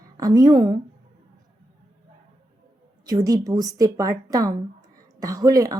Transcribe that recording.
আমিও যদি বুঝতে পারতাম তাহলে।